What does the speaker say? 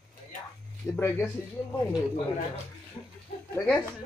Ya breges hiji embung deh. Breges.